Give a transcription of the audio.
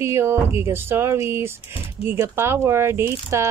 Giga Stories, Giga Power, Data.